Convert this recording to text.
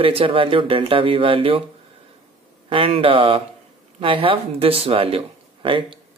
Temperature value, delta V value, and I have this value, right?